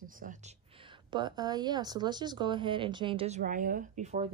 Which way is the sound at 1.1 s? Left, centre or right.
Centre.